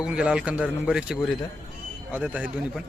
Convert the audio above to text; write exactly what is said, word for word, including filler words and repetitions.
बघून घ्या, लाल कंधार नंबर एकचे गोरे आहेत, आदत आहेत दोन्ही पण.